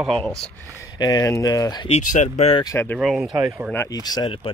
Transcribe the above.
Halls. And each set of barracks had their own type, or not each set, but